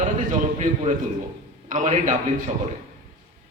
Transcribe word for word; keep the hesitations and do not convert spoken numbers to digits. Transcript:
জনপ্রিয় করে তুলব আমার এই ডাবলিন শহরে।